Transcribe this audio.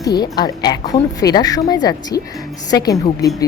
দিয়ে, আর এখন ফেরার সময় যাচ্ছি সেকেন্ড হুগলি ব্রিজ।